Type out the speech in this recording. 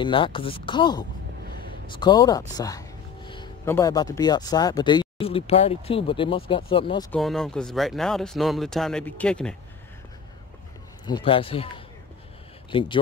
Not, because it's cold. It's cold outside. Nobody about to be outside, but they usually party too, but they must got something else going on, because right now, this normally the time they be kicking it. We pass here. I think